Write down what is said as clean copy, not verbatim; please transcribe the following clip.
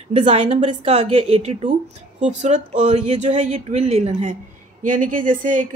Design number इसका आ गया 82, खूबसूरत। और ये जो है ये ट्विल लीलन है, यानी कि जैसे एक